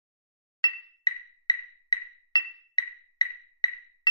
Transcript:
(no speech)